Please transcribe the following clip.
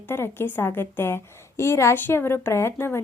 ಎತ್ತರಕ್ಕೆ ಸಾಗುತ್ತೆ. ಈ ರಾಶಿಯವರು ಪ್ರಯತ್ನವನ್ನು.